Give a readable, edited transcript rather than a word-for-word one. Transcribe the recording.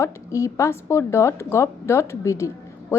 .epassport.gov.bd।